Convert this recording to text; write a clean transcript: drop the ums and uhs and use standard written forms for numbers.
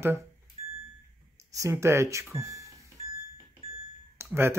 Sintético. Vai até.